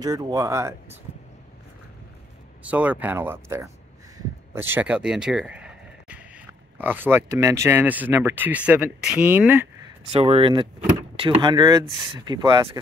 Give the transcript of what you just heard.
100 watt solar panel up there. Let's check out the interior. I also like to mention this is number 217. So we're in the 200s. People ask